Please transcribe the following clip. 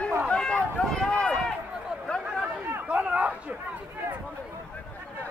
Don't rush.